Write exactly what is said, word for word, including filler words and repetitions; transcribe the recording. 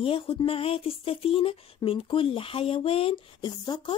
ياخد معاه في السفينة من كل حيوان الذكر.